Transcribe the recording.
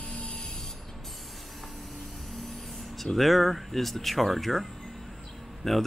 So there is the charger. Now